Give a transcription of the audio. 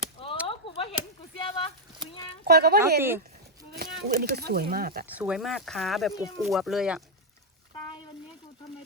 โอ้กูบ่เห็นกูเสียบ่กูย่าง คอยก็บ่เห็น เอาติ อุ้ยอันนี้ก็สวยมากอะ สวยมากขาแบบอวบๆเลยอ่ะ ตายวันนี้กูทำไม